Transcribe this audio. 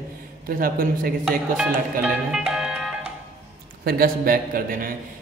तो इस आपको इनमें से किसी एक को सेलेक्ट कर लेना है, फिर गाइस बैक कर देना है।